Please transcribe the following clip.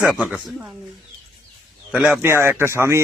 আপনার কাছে? তাহলে আপনি একটা স্বামী।